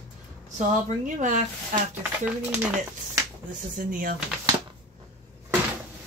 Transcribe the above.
So I'll bring you back after 30 minutes. This is in the oven.